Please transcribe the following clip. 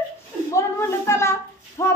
म्हणून म्हणलं चला.